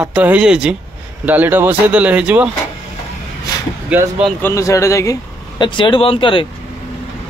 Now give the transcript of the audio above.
ଭାତ ହେଇଯାଇଛି, ଡାଲିଟା ବସେଇ ଦେଲେ ହେଇଯିବ। ଗ୍ୟାସ୍ ବନ୍ଦ କରୁନୁ ସିଆଡ଼େ ଯାଇକି, ସେଇଠି ବନ୍ଦ କରେ।